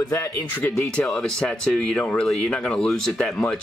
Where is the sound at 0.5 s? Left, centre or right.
Centre.